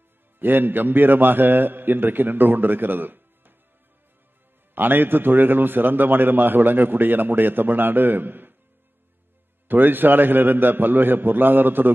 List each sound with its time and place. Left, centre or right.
0.4 s a man's voice: right
4.7 s a man's voice: right
9.7 s a man's voice: right